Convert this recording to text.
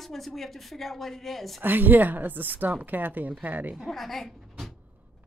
Ones that we have to figure out what it is. Yeah, that's a stump Kathy and Patty. Right.